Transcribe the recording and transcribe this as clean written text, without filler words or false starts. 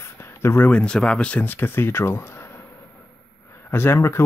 The ruins of Avacyn's Cathedral. As Emrakul